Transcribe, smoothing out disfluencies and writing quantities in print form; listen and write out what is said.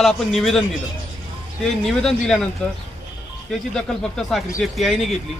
आपण निवेदन दिलं, ते निवेदन दिल्यानंतर त्याची दखल फक्त साक्रीचे PIने घेतली.